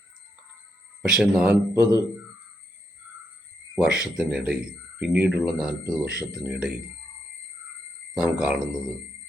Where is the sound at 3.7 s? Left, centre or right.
Centre.